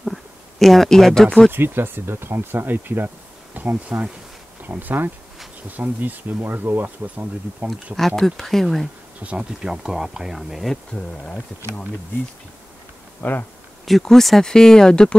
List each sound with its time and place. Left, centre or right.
0.0 s a sound: centre
1.5 s speech: right
6.4 s speech: right
8.4 s speech: centre
9.2 s speech: right
9.8 s speech: centre
10.7 s speech: centre
13.2 s speech: left
13.8 s speech: centre